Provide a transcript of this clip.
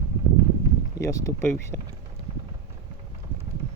Я ступився.